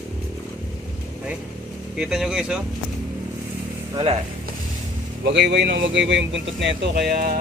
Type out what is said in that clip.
Okay. Kita nyo guys, oh. Wala. Wagayway ng wagayway yung buntot nito kaya.